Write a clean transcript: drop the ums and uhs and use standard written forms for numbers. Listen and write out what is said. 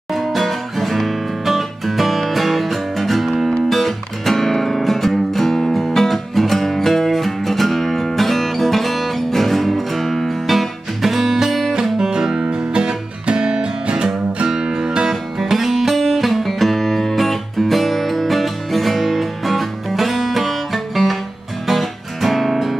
(no speech)